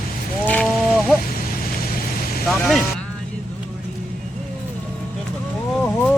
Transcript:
ઓહો, કાપણી. ઓહો.